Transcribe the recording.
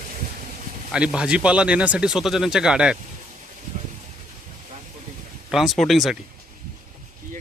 आणि भाजीपाला नेण्यासाठी स्वतःच्या त्यांच्या गाड्या आहेत ट्रान्सपोर्टिंगसाठी.